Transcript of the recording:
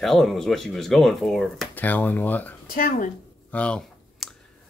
Talon was what you was going for. Talon what? Talon. Oh.